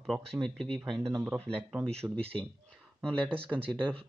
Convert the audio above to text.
Approximately we find the number of electron we should be same. Now let us consider.